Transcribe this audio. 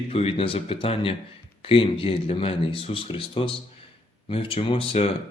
Відповідь на запитання, ким є для мене Ісус Христос, ми вчимося.